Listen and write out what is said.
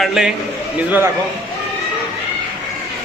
काढलंय. मिजबा दाखव.